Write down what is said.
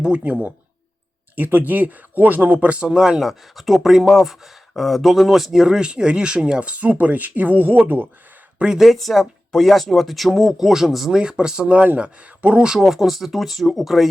Майбутньому. І тоді кожному персонально, хто приймав доленосні рішення всупереч і в угоду, прийдеться пояснювати, чому кожен з них персонально порушував Конституцію України.